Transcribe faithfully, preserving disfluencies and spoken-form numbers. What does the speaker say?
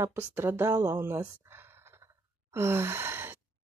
Пострадала у нас